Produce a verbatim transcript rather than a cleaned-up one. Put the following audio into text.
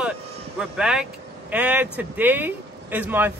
We're back, and today is my